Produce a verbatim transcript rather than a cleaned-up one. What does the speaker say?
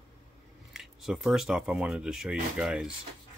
So first off, I wanted to show you guys.